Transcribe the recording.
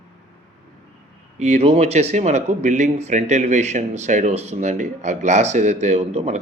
ఈ రూమ్ వచ్చేసి మనకు building front elevation side వస్తుందండి. ఆ గ్లాస్ ఏదైతే ఉందో మనకు.